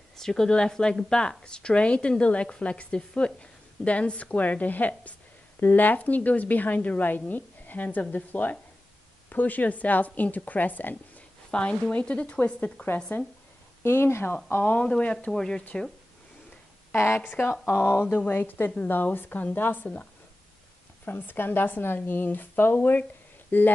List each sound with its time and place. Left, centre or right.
0.1 s a woman's voice: centre; by 11.2 s left
11.5 s speech: left
13.1 s speech: left
13.8 s speech: left
14.8 s speech: left
15.3 s a woman's voice: centre
16.9 s speech: left
18.0 s speech: left
18.3 s speech: left
21.0 s speech: left